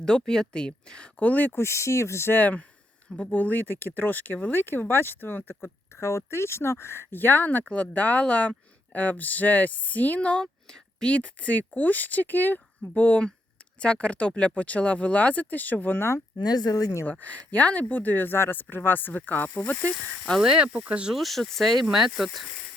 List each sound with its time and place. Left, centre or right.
0.0 s speech: centre; by 1.5 s left
1.5 s speech: left
2.3 s speech: left
3.1 s speech: centre
3.3 s speech: left
7.6 s speech: centre
7.9 s speech: left
16.0 s speech: left
16.7 s speech: left
17.1 s speech: left
20.1 s speech: centre
20.4 s speech: centre
20.7 s speech: right
21.2 s speech: centre